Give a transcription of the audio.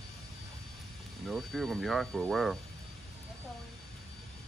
No, it's still gonna be hot for a while.